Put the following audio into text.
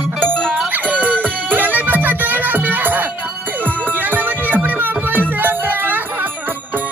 என்னை பச்ச தெய்வமே, என்னை விட்டு எப்படிம்மா போய் சேர்ந்த?